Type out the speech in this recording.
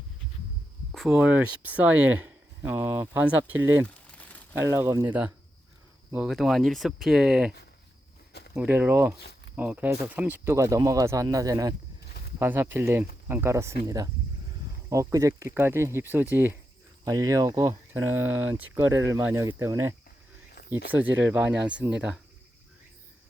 9월 14일 반사필름 깔라고 합니다. 그동안 일수피해 우려로 계속 30도가 넘어가서 한낮에는 반사필름 안 깔았습니다. 엊그저께까지 잎소지 완료하고 저는 직거래를 많이 하기 때문에 잎소지를 많이 안 씁니다.